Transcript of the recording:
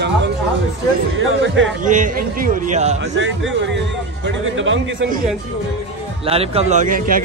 ये एंट्री हो रही है। अच्छा एंट्री हो रही है जी, बड़ी दबंग किस्म की एंट्री हो रही है। लारिब का ब्लॉग है, क्या?